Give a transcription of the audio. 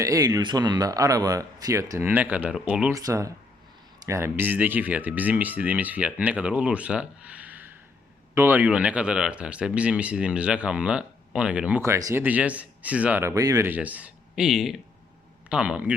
Eylül sonunda araba fiyatı ne kadar olursa, yani bizdeki fiyatı, bizim istediğimiz fiyat ne kadar olursa, dolar euro ne kadar artarsa bizim istediğimiz rakamla ona göre mukayese edeceğiz. Size arabayı vereceğiz. İyi. Tamam.